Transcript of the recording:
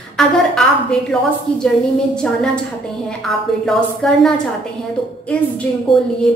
अगर आप weight loss की जर्नी में जाना चाहते हैं, आप वेट लॉस करना चाहते हैं, तो इस ड्रिंक को लिए।